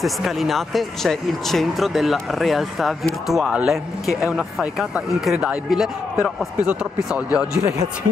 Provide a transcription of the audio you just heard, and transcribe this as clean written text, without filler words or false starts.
Scalinate c'è il centro della realtà virtuale, che è una faicata incredibile, però ho speso troppi soldi oggi, ragazzi.